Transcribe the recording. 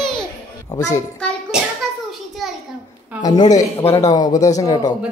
അപ്പൊ ശരി, എന്നോട് പറയട്ടോ, ഉപദേശം കേട്ടോ.